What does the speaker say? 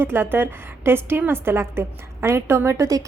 घेतला तर टेस्टही मस्त लागते. आणि टोमॅटो देखील.